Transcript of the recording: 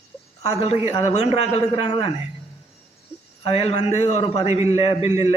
ஆக்கள் இருக்கு, அதை வேண்ட ஆக்கள் இருக்கிறாங்க தானே. அவைகள் வந்து ஒரு பதவி இல்லை, பில் இல்லை.